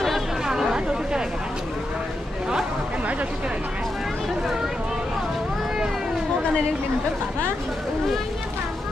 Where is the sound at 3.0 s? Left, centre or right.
Right.